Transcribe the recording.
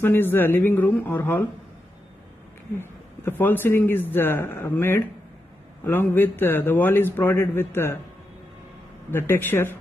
One is the living room or hall. Okay. The false ceiling is made along with the wall is provided with the texture.